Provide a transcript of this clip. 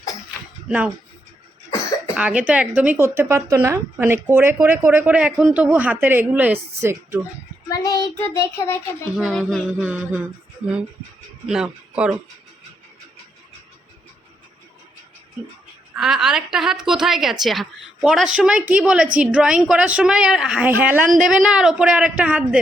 নাও। আগে তো একদমই করতে পারতো না, মানে করে করে করে করে এখন তবু হাতের এগুলো এসছে একটু। মানে এই তো দেখে দেখে দেখে দেখে। হুম হুম হুম হুম হুম নাও করো। আর একটা হাত কোথায় গেছে? পড়ার সময় কি বলেছি? ড্রয়িং করার সময় আর হেলান দেবে না, আর ওপরে আর একটা হাত দেবে।